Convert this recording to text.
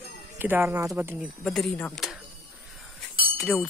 केदारनाथ, बद्रीनाथ। इतने।